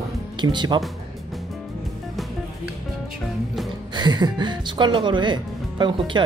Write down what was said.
김치밥? 김치가 힘들어. 숟갈락으로 해. 빨간 쿠키야.